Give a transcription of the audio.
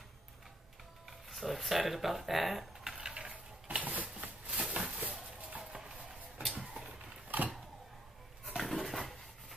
So excited about that.